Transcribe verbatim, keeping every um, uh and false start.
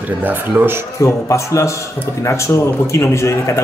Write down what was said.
Τριαντάφυλλος. Και ο Πάσουλας από την Άξο, από εκεί νομίζω είναι η.